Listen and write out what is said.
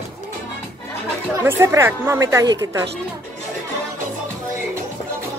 Mos e prek, mami ta hjeki tash.